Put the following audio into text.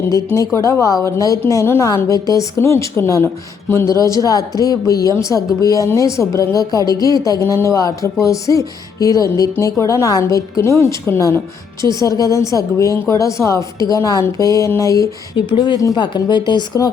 రెండింటిని కూడా over night నేను నానబెట్టేసుకుని ఉంచుకున్నాను. ముందు రోజు రాత్రి బియ్యం సగ్గుబియ్యాన్ని శుభ్రంగా కడిగి తగినన్ని వాటర్ పోసి ఈ రెండింటిని కూడా నానబెట్టుకుని ఉంచుకున్నాను. చూసారు కదండి, సగ్గుబియ్యం కూడా సాఫ్ట్గా నానిపోయి ఉన్నాయి. ఇప్పుడు వీటిని పక్కన పెట్టేసుకుని.